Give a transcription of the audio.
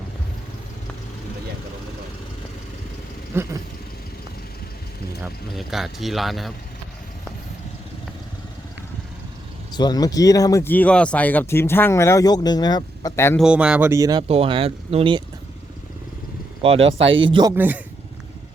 กินแล้วแย่งกันลงนิดหน่อย นี่ครับบรรยากาศที่ร้านนะครับ ส่วนเมื่อกี้นะครับเมื่อกี้ก็ใส่กับทีมช่างไปแล้วยกหนึ่งนะครับป้าแตนโทรมาพอดีนะครับ โทรหานู่นนี่ ก็เดี๋ยวใส่อีกยกหนึ่ง